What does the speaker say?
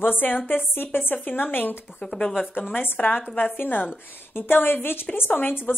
Você antecipa esse afinamento, porque o cabelo vai ficando mais fraco e vai afinando. Então, evite, principalmente se você